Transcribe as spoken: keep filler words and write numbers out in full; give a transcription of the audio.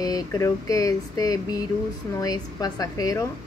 Eh, creo que este virus no es pasajero.